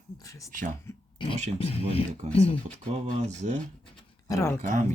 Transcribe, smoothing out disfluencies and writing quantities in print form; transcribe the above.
Wszystko. Sio. 8 symboli do końca. Podkowa z Rolkami.